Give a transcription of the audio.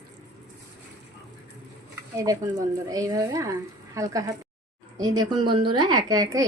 এই দেখুন বন্ধুরা, এইভাবে হালকা হাত। এই দেখুন বন্ধুরা, একে একে।